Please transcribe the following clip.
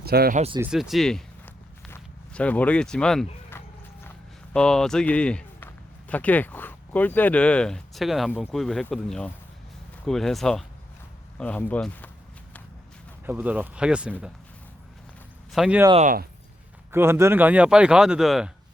잘 할 수 있을지 잘 모르겠지만 저기 타케 골대를 최근에 한번 구입을 했거든요. 구입을 해서 오늘 한번 해보도록 하겠습니다. 상진아, 그거 흔드는 거 아니야. 빨리 가, 너들.